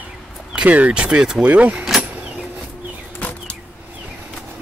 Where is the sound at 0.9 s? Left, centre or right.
Right.